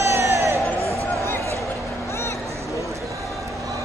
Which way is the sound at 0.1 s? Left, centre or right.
Right.